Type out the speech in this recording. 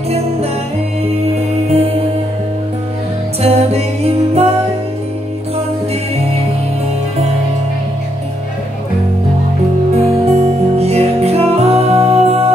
แค่ไหน เธอได้ยินไหม คนดี อย่าขอ